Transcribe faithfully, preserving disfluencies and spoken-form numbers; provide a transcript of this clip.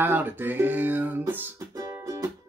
How to dance.